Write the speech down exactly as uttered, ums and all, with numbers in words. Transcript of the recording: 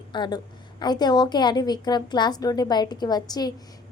అను. అయితే ఓకే అని విక్రమ్ క్లాస్ నుండి బయటికి వచ్చి.